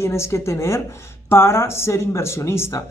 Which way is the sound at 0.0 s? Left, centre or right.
Left.